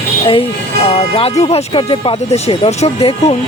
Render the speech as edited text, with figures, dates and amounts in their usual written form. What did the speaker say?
এই রাজু ভাস্কর্যের পাদদেশে। দর্শক দেখুন।